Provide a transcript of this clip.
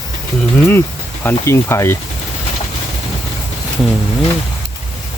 พันกิ่งไผ่